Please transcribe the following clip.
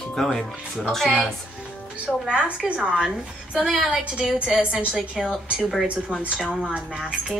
Keep going. See what else she has. So mask is on. Something I like to do to essentially kill two birds with one stone while I'm masking.